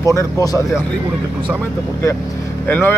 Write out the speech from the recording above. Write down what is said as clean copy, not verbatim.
Poner cosas de arriba única y exclusivamente, porque el 9